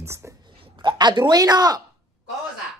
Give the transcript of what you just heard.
Arduino! Cosa?